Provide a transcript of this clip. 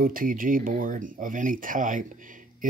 OTG board of any type.